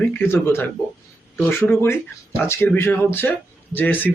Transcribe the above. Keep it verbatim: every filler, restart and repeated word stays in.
কৃতজ্ঞ থাকবো। তো শুরু করি। আজকের বিষয় হচ্ছে যে।